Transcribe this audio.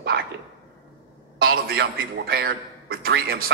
Pocket. All of the young people were paired with 3M.